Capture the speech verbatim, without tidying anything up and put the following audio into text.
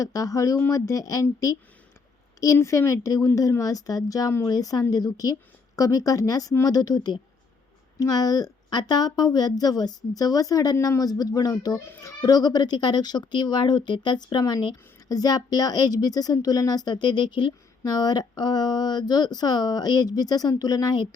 शकता, हळीवमध्ये anti inflammatory गुणधर्म असतात, ज्यामुळे सांधेदुखी कमी करण्यास मदत होते. आता पाहूयात जवस. जवस हाडांना मजबूत बनवतो, रोगप्रतिकारक शक्ती वाढवते. त्याचप्रमाणे जे आपलं एच बीचं संतुलन असतं ते देखील जो स एच बीचं संतुलन आहे.